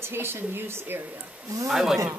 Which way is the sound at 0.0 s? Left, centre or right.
Right.